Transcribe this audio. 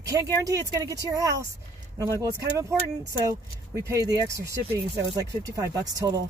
Can't guarantee it's going to get to your house. And I'm like, well, it's kind of important. So we paid the extra shipping. So it was like 55 bucks total.